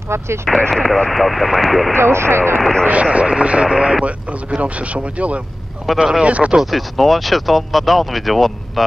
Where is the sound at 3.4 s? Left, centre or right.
Right.